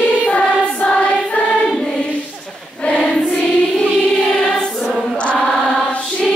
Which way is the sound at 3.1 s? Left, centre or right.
Left.